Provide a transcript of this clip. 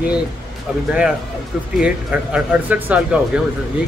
ये अभी मैं 58 68 साल का हो गया हूँ। यही।